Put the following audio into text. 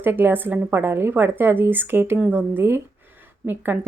గ్లాసులన్నీ పడాలి. పడితే అది స్కేటింగ్ ఉంది, మీకు కనిపి.